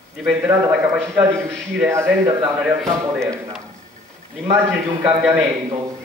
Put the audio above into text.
Dipenderà dalla capacità di riuscire a renderla una realtà moderna. L'immagine di un cambiamento.